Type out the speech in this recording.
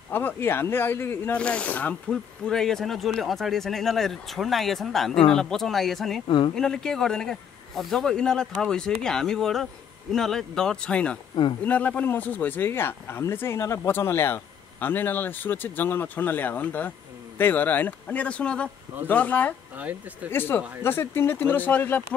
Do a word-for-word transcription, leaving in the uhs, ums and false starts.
अब यी हामीले अहिले यिनीहरूलाई हार्मफुल पुऱ्याइएको छैन, जसले अचाडिएको छैन, यिनीहरूलाई छोड्न आइएको छ नि त, हामीले यिनीहरूलाई बचाउन आइएको छ नि। यिनीहरूले के गर्दैन क्या, अब जब यिनीहरूलाई थाहा भइसक्यो कि हामीबाट यिनीहरूलाई डर छैन, यिनीहरूलाई पनि महसुस भइसक्यो कि हामीले चाहिँ यिनीहरूलाई बचाउन ल्यायो, हामीले यिनीहरूलाई सुरक्षित जङ्गलमा छोड्न ल्यायो हो नि त, त्यही भएर होइन। अनि यता सुन त, डर लाग्यो यस्तो, जस्तै तिमीले तिम्रो शरीरलाई।